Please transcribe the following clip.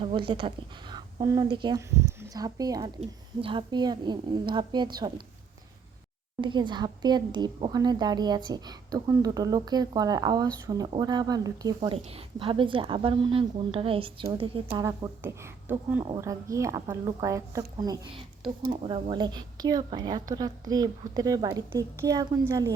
বলতে থাকে। অন্যদিকে ঝাঁপি আর ঝাঁপি আর ঝাঁপি আর সরি, দিকে ঝাঁপি আর দীপ ওখানে দাঁড়িয়ে আছে। তখন দুটো লোকের গলার আওয়াজ শুনে ওরা আবার লুকিয়ে পড়ে, ভাবে যে আবার মনে হয় গুন্ডারা এসছে ওদেরকে তাড়া করতে। তখন ওরা গিয়ে আবার লুকায় একটা কোণে। তখন ওরা বলে, কী ব্যাপার, এত রাত্রে ভূতের বাড়িতে কে আগুন জ্বালিয়ে?